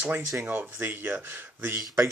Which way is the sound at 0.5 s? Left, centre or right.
Right.